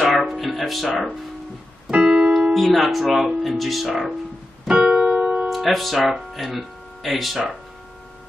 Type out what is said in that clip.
Sharp and F sharp, E natural and G sharp, F sharp and A sharp.